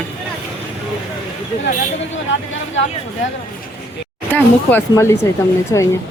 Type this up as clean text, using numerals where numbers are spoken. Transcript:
ત્યાં મુખવાસ મળી જાય તમને જો અહીંયા.